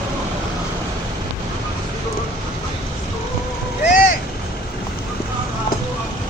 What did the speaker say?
Yeah!